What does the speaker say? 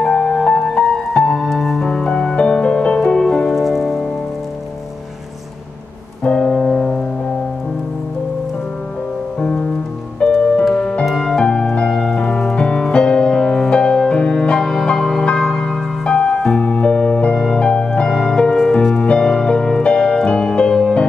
(no speech)